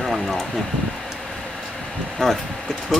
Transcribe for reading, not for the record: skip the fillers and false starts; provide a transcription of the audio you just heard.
Rất là ngọt nha. Rồi kích thước.